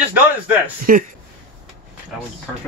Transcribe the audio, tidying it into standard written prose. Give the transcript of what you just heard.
Just noticed this! That was perfect.